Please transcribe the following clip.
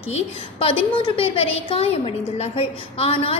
13 பேர் வரை காயமடைந்துள்ளார்கள். ஆனால்